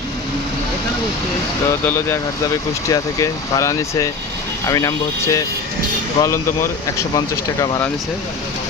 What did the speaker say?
তো দৌলতদিয়া ঘাট যাবে কুষ্টিয়া থেকে, ভাড়া নিছে, আমি নামবো হচ্ছে গোয়ালন্দ মোড়, 150 টাকা ভাড়া নিছে।